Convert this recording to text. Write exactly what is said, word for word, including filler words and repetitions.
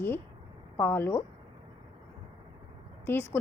పాలు తీసుకు.